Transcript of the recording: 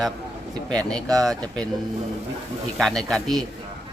ครับ 18 นี้ก็จะเป็น วิธีการในการที่